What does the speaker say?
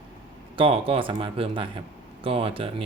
ก็สามารถเพิ่มได้ครับ ก็จะเนี่ย